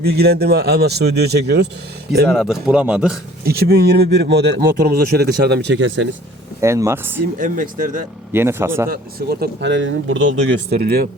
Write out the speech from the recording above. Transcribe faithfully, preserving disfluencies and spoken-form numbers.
Bilgilendirme amaçlı video çekiyoruz. Em- Biz aradık, bulamadık. iki bin yirmi bir model motorumuzu şöyle dışarıdan bir çekerseniz. N-Max. M-Max'lerde Yeni kasa. Sigorta, sigorta panelinin burada olduğu gösteriliyor.